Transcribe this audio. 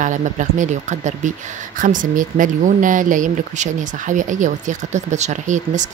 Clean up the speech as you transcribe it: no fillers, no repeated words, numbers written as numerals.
على مبلغ مالي يقدر ب 500 مليون لا يملك بشأنه صاحبه أي وثيقة تثبت شرعية مسك.